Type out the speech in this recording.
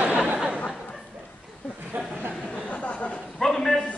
Brother Mez.